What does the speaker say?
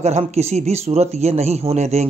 हम किसी भी सूरत ये नहीं होने देंगे।